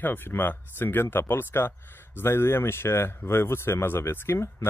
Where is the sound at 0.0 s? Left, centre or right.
Left.